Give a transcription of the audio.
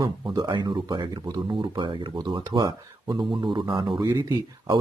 ಒಂದು 500 ರೂಪಾಯಿ ಆಗಿರ್ಬೋದು, 100 ರೂಪಾಯಿ ಆಗಿರ್ಬೋದು, ಅಥವಾ ಒಂದು 300, 400 ಈ ರೀತಿ.